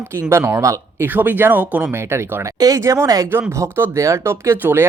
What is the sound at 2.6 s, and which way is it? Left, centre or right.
Speech, right.